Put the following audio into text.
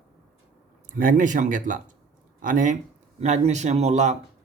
Magnesium घेतला आणि magnesium मोलला.